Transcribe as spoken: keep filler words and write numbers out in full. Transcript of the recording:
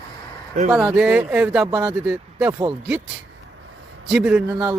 Bana Ev olmuş olsun. dedi evden bana dedi defol git. Cibirinin.